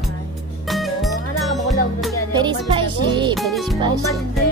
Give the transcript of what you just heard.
하나가 먹으려고 그런 게 아니라 Very spicy, very spicy. 엄마 준대.